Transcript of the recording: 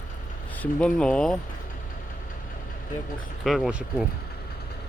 신번로 159.